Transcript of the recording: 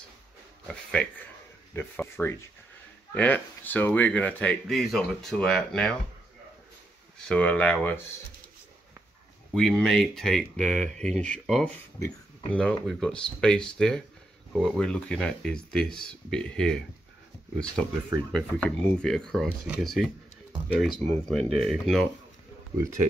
Affect the fridge. Yeah, so we're gonna take these other two out now. So allow us. We may take the hinge off. No, we've got space there. But what we're looking at is this bit here. We'll stop the fridge, but if we can move it across, you can see there is movement there. If not, we'll take